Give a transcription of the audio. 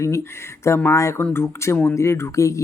তা মা এখন ঢুকছে মন্দিরে, ঢুকে গিয়ে।